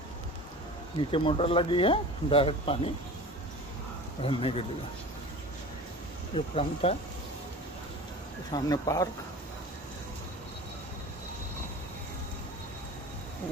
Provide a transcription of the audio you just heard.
नीचे मोटर लगी है डायरेक्ट पानी भरने के लिए। ये फ्रंट है, सामने पार्क।